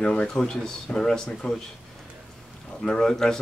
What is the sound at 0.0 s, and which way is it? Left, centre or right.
Speech, left.